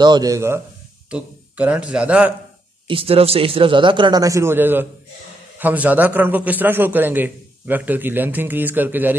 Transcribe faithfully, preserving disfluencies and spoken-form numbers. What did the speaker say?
हो जाएगा तो करंट ज़्यादा इस तरफ से इस तरफ ज़्यादा करंट आना शुरू हो जाएगा। हम ज़्यादा करंट को किस तरह शो करेंगे? वेक्टर की लेंथ इंक्रीज करके। जारी।